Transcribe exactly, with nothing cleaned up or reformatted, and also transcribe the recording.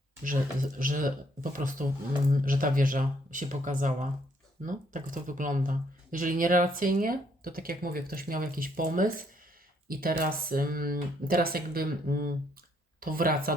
Że, że po prostu, że ta wieża się pokazała. No, tak to wygląda. Jeżeli nie relacyjnie, to tak jak mówię, ktoś miał jakiś pomysł i teraz, teraz jakby to wraca.